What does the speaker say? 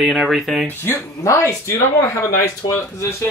And everything. Nice, dude. I want to have a nice toilet position.